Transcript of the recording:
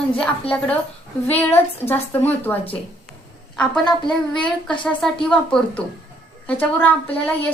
म्हणजे आपल्याकडं वेळच जास्त महत्वाचे. आपण आपले वेळ कशासाठी वापरतो ह्याच्यावरून आपल्याला यश.